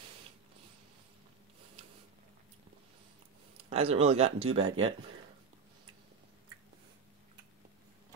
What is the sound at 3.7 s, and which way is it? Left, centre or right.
Speech, centre.